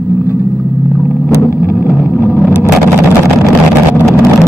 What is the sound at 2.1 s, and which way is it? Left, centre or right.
Vehicle, left.